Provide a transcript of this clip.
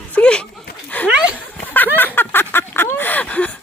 Sige.